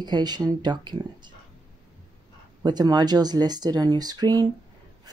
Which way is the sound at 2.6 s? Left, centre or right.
Centre.